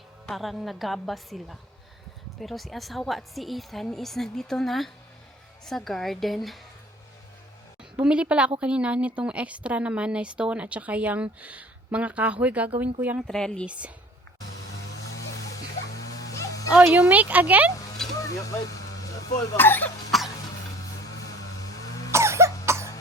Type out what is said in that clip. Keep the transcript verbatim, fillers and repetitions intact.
Parang nagaba sila. Pero si asawa at si Ethan is nandito na sa garden. Bumili pala ako kanina nitong extra naman na stone at saka yung mga kahoy. Gagawin ko yung trellis. Oh, you make again? Ja, weil voll war.